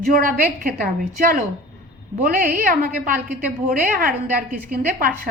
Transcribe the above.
জোড়া বেত খেতে হবে, চলো বলেই আমাকে পালকিতে ভরে হারুন্দার কিষ্কিন্ধে পাঠশালা।